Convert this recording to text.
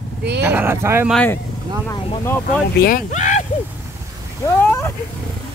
Sí. Cara, ¿sabe, maje? No, maje. ¿Cómo no, pues? Bien.